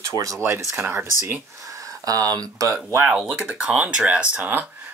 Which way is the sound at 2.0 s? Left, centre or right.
Right.